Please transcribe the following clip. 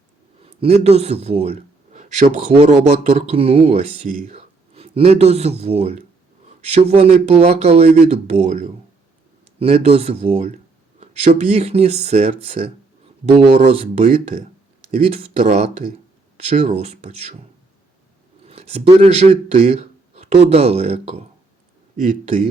Не дозволь, щоб хвороба торкнулась їх. Не дозволь, щоб вони плакали від болю. Не дозволь, щоб їхнє серце було розбите від втрати чи розпачу. Збережи тих, хто далеко, і тих,